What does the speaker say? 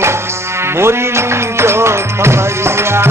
मोरी लीजो खबरिया।